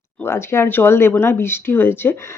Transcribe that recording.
আজকে আর জল দেবো না, বৃষ্টি হয়েছে।